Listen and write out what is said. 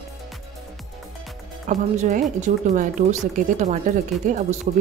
अब हम जो है जो टमाटोज रखे थे, टमाटर रखे थे, अब उसको भी।